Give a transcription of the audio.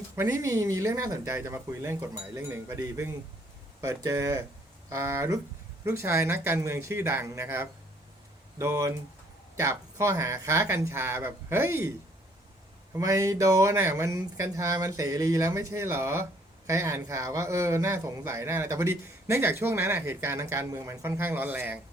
วันนี้มีเรื่องน่าสนใจจะมาคุยเรื่องกฎหมายเรื่องหนึ่งพอดีเพิ่งเปิดเจอ ลูกชายนักการเมืองชื่อดังนะครับ โดน จับข้อหาค้ากัญชาแบบเฮ้ย ทำไมโดนอ่ะมันกัญชามันเสรีแล้วไม่ใช่เหรอใครอ่านข่าวก็เออน่าสงสัยน่าอะไรแต่พอดีเนื่องจากช่วงนั้นอ่ะเหตุการณ์ทางการเมืองมันค่อนข้างร้อนแรง